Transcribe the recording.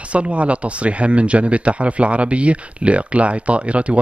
يحصل على تصريح من جانب التحالف العربي لإقلاع طائرة.